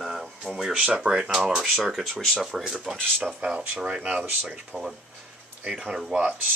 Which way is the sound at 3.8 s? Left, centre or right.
Right.